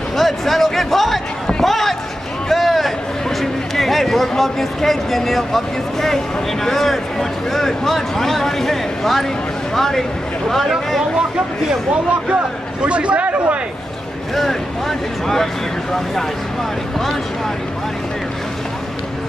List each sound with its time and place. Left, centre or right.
0.1 s speech: centre
1.6 s a sound: centre
2.5 s speech: centre
11.9 s speech: right
14.3 s speech: centre